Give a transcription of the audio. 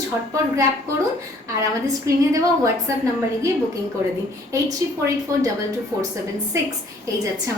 ঝটপট গ্র্যাব করুন আর আমাদের স্ক্রিনে দেওয়া হোয়াটসঅ্যাপ নাম্বারে গিয়ে বুকিং করে দিন, 8348422476। এই যাচ্ছে।